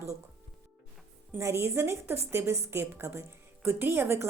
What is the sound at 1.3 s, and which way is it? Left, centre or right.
A woman's voice, right.